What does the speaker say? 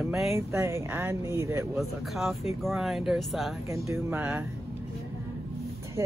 The main thing I needed was a coffee grinder so I can do my